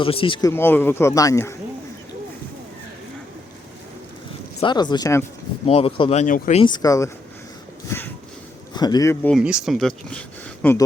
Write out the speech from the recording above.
З російською мовою викладання. Зараз, звичайно, мова викладання українська, але Львів був містом, де, ну, до